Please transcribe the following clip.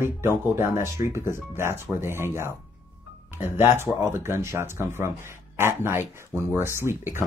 Don't go down that street because that's where they hang out. And that's where all the gunshots come from at night when we're asleep. It comes